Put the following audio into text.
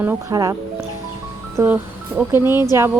খারাপ, তো ওকে নিয়ে যাব।